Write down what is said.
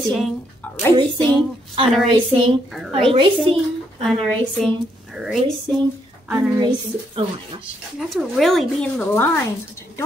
Erasing, unerasing, erasing, unerasing, erasing, unerasing. Oh my gosh. You have to really be in the lines, which I don't.